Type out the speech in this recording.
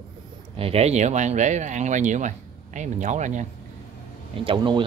Rễ nhiều mà ăn, rễ ăn bao nhiêu mà ấy mình nhổ ra nha. Chậu nuôi.